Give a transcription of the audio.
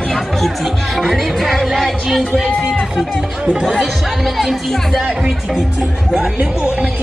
Kitty, and it tight like jeans, well fitty fitty. Me position make him teeth start gritty gritty. Rock me boat, make.